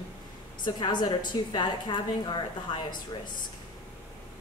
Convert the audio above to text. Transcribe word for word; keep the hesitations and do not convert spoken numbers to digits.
So cows that are too fat at calving are at the highest risk.